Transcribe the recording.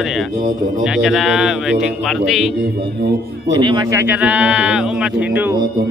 Ya. Ini acara wedding party. Ini masih acara umat Hindu.